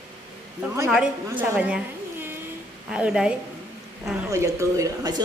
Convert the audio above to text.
Con nói đi, chào cả nhà. À ừ đấy. À. Bây giờ cười đó. Hồi xưa.